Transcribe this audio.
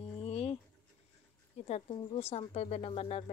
Ini kita tunggu sampai benar-benar.